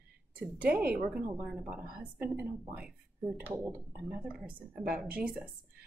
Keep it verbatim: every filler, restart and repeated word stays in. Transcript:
Today, we're gonna learn about a husband and a wife who told another person about Jesus.